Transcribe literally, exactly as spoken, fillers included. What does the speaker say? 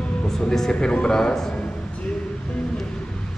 Posso descer pelo braço.